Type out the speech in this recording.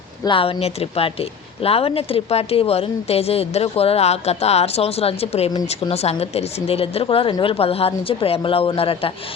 లావణ్య త్రిపాఠి. లావణ్య త్రిపాఠి, వరుణ్ తేజ్ ఇద్దరు కూడా గత 6 సంవత్సరాల నుంచి ప్రేమించుకున్న సంగతి తెలిసిందే. వీళ్ళిద్దరు కూడా 2016 నుంచి ప్రేమలో ఉన్నారట.